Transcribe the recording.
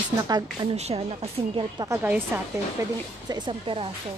Naka-single pa kagaya sa atin. Pwedeng sa isang peraso.